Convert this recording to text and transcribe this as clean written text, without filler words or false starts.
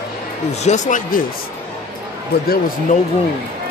It was just like this, but there was no room.